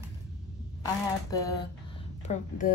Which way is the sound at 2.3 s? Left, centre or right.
Left.